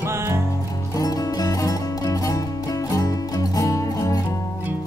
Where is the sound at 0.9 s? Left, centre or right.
Left.